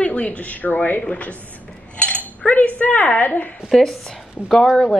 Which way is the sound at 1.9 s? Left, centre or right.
Left.